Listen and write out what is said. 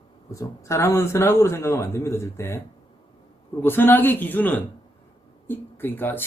그죠? 사람은 선악으로 생각하면 안 됩니다, 절대. 그리고 선악의 기준은 그러니까.